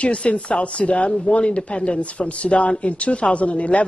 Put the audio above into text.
Issues in South Sudan won independence from Sudan in 2011.